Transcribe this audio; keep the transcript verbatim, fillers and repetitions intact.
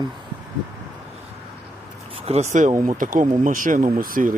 В красивому такому машинному сірому.